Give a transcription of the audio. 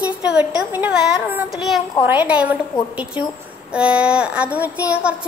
ഇഷ്ടപ്പെട്ടു. പിന്നെ വേറെ ഒന്നത്തിൽ ഞാൻ കുറേ ഡയമണ്ട് പൊട്ടിച്ചു. അത് വെച്ച് ഞാൻ കുറച്ച്.